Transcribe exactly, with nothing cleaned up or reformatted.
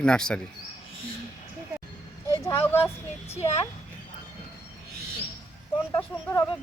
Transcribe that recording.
Nursery. এই ঝাউ গাছ নিচ্ছি, আর কোনটা সুন্দর হবে।